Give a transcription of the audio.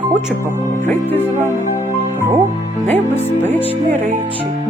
Хочу поговорити з вами про небезпечні речі.